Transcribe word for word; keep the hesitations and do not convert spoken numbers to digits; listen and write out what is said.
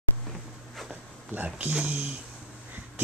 Lucky.